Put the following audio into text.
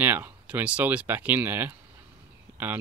Now, to install this back in there,